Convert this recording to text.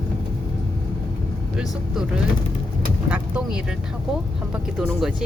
을숙도를 낙동이를 타고 한 바퀴 도는 거지?